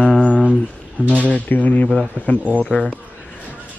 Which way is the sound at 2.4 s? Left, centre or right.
Right.